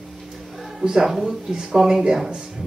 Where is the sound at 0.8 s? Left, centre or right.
Centre.